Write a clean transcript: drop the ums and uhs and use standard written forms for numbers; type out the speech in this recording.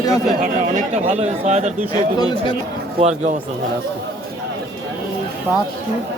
অনেকটা ভালো, 6200 বলছে। কোয়ার কি অবস্থা তাহলে আজকে? 5।